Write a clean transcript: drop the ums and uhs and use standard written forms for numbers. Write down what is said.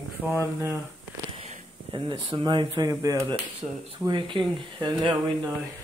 Fine now, and that's the main thing about it. So it's working, and now we know.